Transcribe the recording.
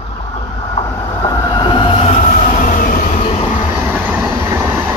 (no speech)